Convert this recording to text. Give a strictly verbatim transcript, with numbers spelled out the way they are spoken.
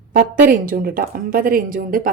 പത്തര ഇഞ്ചുണ്ട് കേട്ടോ. ഒമ്പതര ഇഞ്ചുണ്ട്.